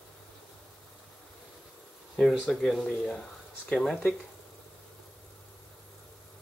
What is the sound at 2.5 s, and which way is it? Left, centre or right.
Speech, centre.